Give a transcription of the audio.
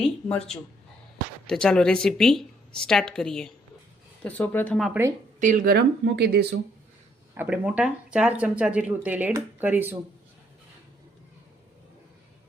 મરચું. તો ચાલો રેસીપી સ્ટાર્ટ કરીએ. તો સૌપ્રથમ આપણે તેલ ગરમ મૂકી દઈશું. આપણે મોટા 4 ચમચા જેટલું તેલ એડ કરીશું.